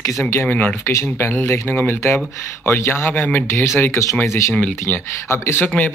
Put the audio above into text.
किस्म के हमें नोटिफिकेशन पैनल देखने को मिलता है अब, और यहाँ पे हमें ढेर सारी कस्टमाइजेशन मिलती हैं। अब इस वक्त मेरे